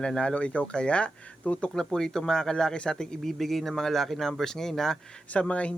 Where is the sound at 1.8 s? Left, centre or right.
Centre.